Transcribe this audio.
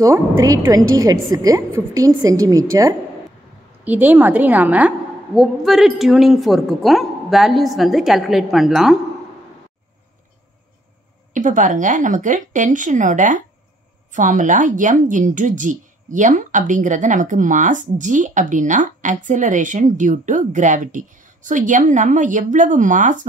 So 320 ஹெட்ஸுக்கு 15 centimetre. இதே மாதிரி நாம் ஒவ்வொரு டியூனிங் ஃபோர்க்குக்கும் வேல்யூஸ் வந்து கால்குலேட் பண்ணலாம். இப்போ பாருங்க, நமக்கு டென்ஷனோட formula M into G. M அப்படிங்கிறது நமக்கு மாஸ், ஜி அப்படின்னா acceleration due to gravity. So M நம்ம எவ்வளவு மாஸ்.